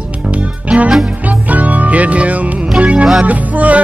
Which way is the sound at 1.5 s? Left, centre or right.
Right.